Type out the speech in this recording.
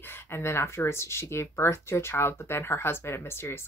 And then afterwards she gave birth to a child, but then her husband mysteriously